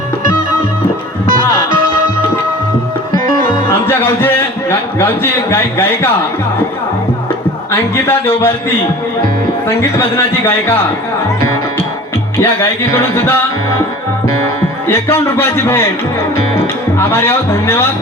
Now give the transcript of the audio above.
हा. आमच्या गावची गायिका अंकिता देवभारती, संगीत भजनाची गायिका, या गायिकेकडून सुद्धा 51 रुपयाची भेट. आभारी आहोत, धन्यवाद.